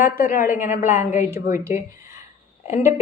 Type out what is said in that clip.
ഒരാളിങ്ങനെ ബ്ലാങ്കായിട്ട് പോയിട്ട് എന്റെ.